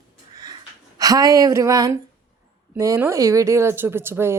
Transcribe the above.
Hi everyone, నేను ఈ వీడియోలో చూపించబోయే.